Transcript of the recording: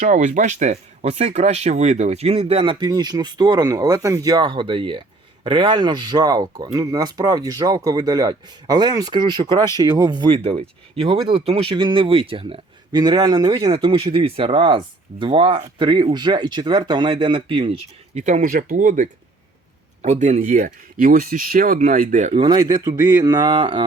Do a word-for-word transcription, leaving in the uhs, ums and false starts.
Ось бачите, оцей краще видалить. Він йде на північну сторону, але там ягода є. Реально жалко. Ну, насправді жалко видалять. Але я вам скажу, що краще його видалить. Його видалить, тому що він не витягне. Він реально не витягне, тому що, дивіться, раз, два, три, уже і четверта вона йде на північ. І там уже плодик один є. І ось іще одна йде. І вона йде туди на.